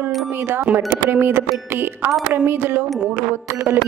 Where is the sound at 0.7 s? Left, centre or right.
Right.